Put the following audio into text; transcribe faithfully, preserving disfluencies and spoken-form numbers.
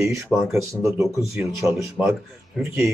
İş Bankası'nda dokuz yıl çalışmak, Türkiye.